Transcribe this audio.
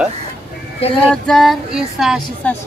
1000 हे 600 700.